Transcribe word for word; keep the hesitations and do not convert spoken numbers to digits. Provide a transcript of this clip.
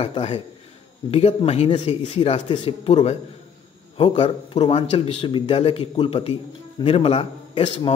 रहता है। विगत महीने से इसी रास्ते से पूर्व होकर पूर्वांचल विश्वविद्यालय की कुलपति निर्मला एस।